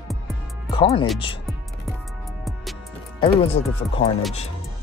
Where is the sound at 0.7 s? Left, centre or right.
Centre.